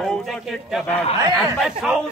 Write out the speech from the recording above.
Are kicked about, and by souls.